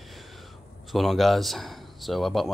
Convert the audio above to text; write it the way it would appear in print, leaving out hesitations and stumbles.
What's going on, guys? So I bought my